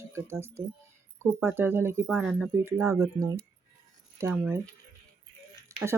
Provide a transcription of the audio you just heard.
शक्यता असते. खूप पातळ झाले की पानांना पीठ लागत नाही, त्यामुळे अशा.